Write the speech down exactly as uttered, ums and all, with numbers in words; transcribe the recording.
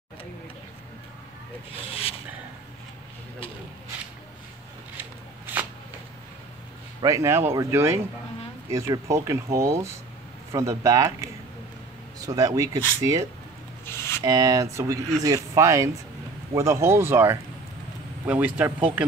Right now what we're doing is we're poking holes from the back so that we could see it, and so we can easily find where the holes are when we start poking.